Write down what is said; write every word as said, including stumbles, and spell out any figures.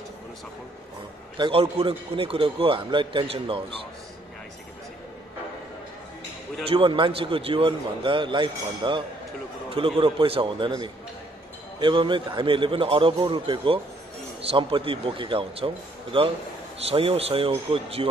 हुन सकौँ। ताकि अरू कुनै कुनै कुरोको हामीलाई टेन्सन नहोस्। नहोस् यहाँ आइसकेपछि। जीवन, मान्छेको जीवनभन्दा, लाइफभन्दा ठुलो कुरो ठुलो कुरो पैसा हुँदैन नि। एवं हामीहरूले पनि अरबौँ रुपियाँको सम्पत्ति बोकेका हुन्छौँ र सयौँ सयौँको जीवन।